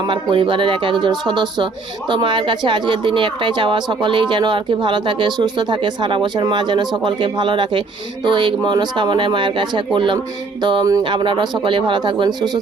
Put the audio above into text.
আমার পরিবারের এক একজন সদস্য। তো মায়ের কাছে আজকের দিনে একটাই চাওয়া, সকলেই যেন আর কি ভালো থাকে, সুস্থ থাকে, সারা বছর মা যেন সকলকে ভালো রাখে। তো এই মনস্কামনায় মায়ের কাছে করলাম। তো আপনারাও সকলে ভালো থাকবেন, সুস্থ।